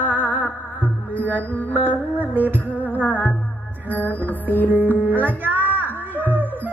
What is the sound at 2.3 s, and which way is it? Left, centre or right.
Music, right.